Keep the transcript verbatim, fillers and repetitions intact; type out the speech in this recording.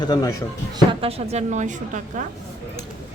হাজার নয়শো। সাতাশ হাজার নয়শো টাকা।